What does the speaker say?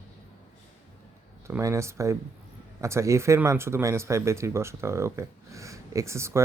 তো -5, আচ্ছা, এফ এর মান শুধু -5/3 বসাতে হবে। ওকে, এক্স স্কোয়ার।